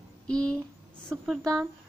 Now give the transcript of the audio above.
I sıfırdan.